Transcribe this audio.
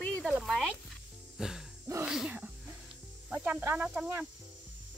ពីទៅល្មែកមកចាំទៅដល់នោះចាំញ៉ាំ។